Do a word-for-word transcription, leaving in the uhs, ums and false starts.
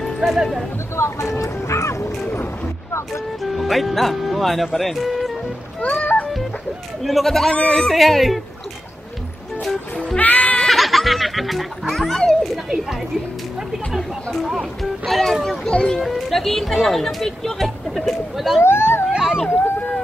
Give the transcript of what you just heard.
Talaga, natutuwa ako. Kahit na, gumana pa rin. You look at the camera and say hi. Ay, nakihay. Hindi ka nagbabasa. Naghihintay ako ng picture eh. Walang picture yan.